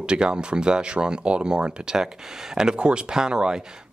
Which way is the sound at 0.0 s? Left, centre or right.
Right.